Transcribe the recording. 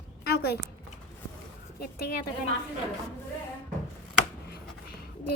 ওকে, এর থেকে এত কেন?